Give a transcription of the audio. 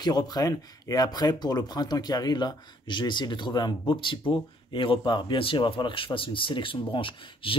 Qui reprenne. Et après, pour le printemps qui arrive, là, je vais essayer de trouver un beau petit pot et il repart. Bien sûr, il va falloir que je fasse une sélection de branches.